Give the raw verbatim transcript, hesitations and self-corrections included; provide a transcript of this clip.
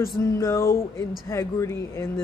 There's no integrity in this.